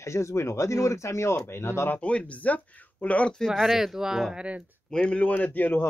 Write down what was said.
حاجة زوينة. وغادي نوريك تاع 140، هذا راه طويل بزاف والعرض فيه وعريض وعريض. المهم اللوانات ديالو.